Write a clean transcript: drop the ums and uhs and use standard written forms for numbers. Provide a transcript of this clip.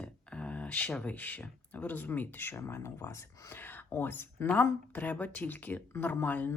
Ще вище. Ви розумієте, що я маю на увазі. Ось, нам треба тільки нормально.